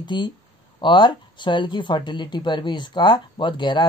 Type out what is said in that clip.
थी और सॉइल की फर्टिलिटी पर भी इसका बहुत गहरा।